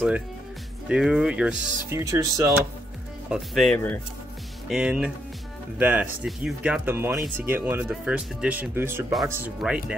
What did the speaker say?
Do your future self a favor. Invest. If you've got the money to get one of the first edition booster boxes right now.